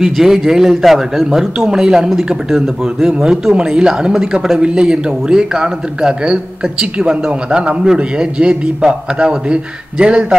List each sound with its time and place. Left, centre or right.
0.0 s a man's voice: centre